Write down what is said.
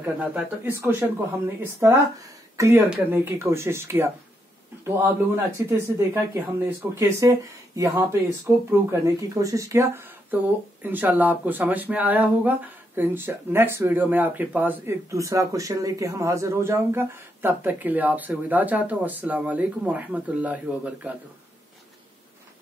करना था। तो इस क्वेश्चन को हमने इस तरह क्लियर करने की कोशिश किया। तो आप लोगों ने अच्छी तरह से देखा कि हमने इसको कैसे यहाँ पे इसको प्रूव करने की कोशिश किया। तो इंशाल्लाह आपको समझ में आया होगा। तो नेक्स्ट वीडियो में आपके पास एक दूसरा क्वेश्चन लेके हम हाजिर हो जाऊंगा। तब तक के लिए आपसे विदा चाहता हूँ। अस्सलाम वालेकुम वरहमतुल्लाहि वबरकातुहू।